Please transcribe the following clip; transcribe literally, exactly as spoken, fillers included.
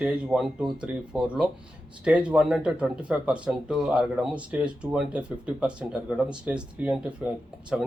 Stage one two three ఫోర్లో stage one అంటే twenty five percent అరగడము, stage two అంటే fifty percent అరగడం, stage three అంటే seventy.